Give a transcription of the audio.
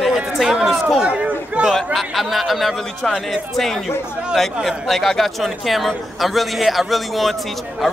Entertainment is cool, but I'm not really trying to entertain you. Like if I got you on the camera, I'm really here. I really want to teach. I